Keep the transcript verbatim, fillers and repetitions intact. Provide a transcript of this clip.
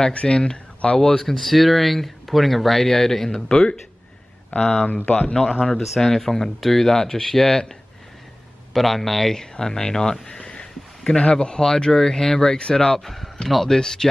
Packs in. I was considering putting a radiator in the boot, um, but not a hundred percent if I'm gonna do that just yet. But I may, I may not. Gonna have a hydro handbrake set up, not this.